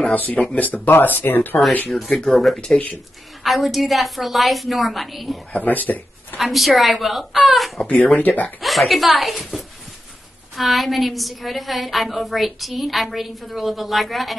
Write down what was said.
Now so you don't miss the bus and tarnish your good girl reputation. I would do that for life nor money. Well, have a nice day. I'm sure I will. Ah! I'll be there when you get back. Bye. Goodbye. Hi, my name is Dakota Hood. I'm over 18. I'm reading for the role of Allegra, and